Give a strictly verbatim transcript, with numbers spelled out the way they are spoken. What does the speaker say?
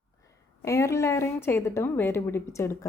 Air layering ചെയ്തിട്ടും വേര് പിടിപ്പിച്ചെടുക്കാം.